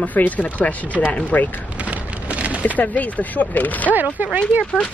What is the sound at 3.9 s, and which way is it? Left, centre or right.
Speech, right.